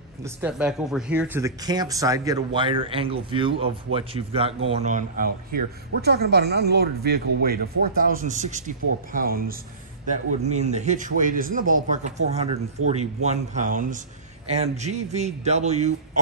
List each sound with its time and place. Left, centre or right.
0.2 s speech: centre